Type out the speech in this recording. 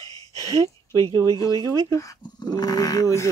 Wiggle, wiggle, wiggle, wiggle. Wiggle, wiggle.